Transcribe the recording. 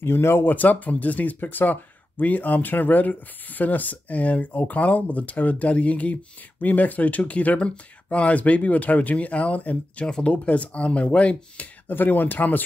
You Know What's Up from Disney's Pixar, Turner Red, Finneas and O'Connell with the title Daddy Yankee remix. 32, Keith Urban, Brown Eyes Baby with the title Jimmy Allen and Jennifer Lopez, On My Way. And 31, Thomas